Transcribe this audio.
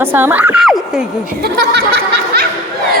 Kasama. Ay!